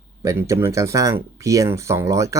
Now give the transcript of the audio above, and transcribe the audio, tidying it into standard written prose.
เป็นจำนวนการสร้างเพียง